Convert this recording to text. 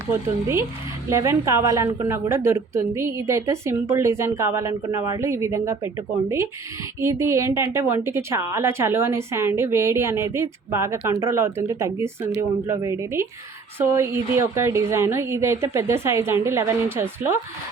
పోతుంది. 11 కావాలనుకున్నా కూడా దొరుకుతుంది. ఇదైతే సింపుల్ డిజైన్ కావాలనుకున్న వాళ్ళు ఈ విధంగా పెట్టుకోండి. ఇది ఏంటంటే ఒంటికి చాలా చలువనిస్తాయండి. వేడి అనేది బాగా కంట్రోల్ అవుతుంది, తగ్గిస్తుంది ఒంట్లో వేడిని. సో ఇది ఒక డిజైన్. ఇదైతే పెద్ద సైజ్ అండి, 11 ఇంచెస్లో.